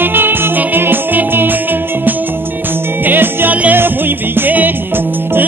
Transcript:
ሄጃለሁኝ ብዬ።